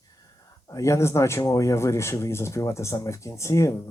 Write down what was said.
Я не знаю, чому я вирішив її заспівати саме в кінці.